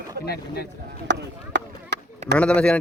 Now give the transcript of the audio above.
Man of the மேட்ச்க்கான.